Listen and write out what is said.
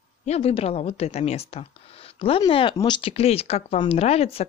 Я выбрала вот это место. Главное, можете клеить, как вам нравится.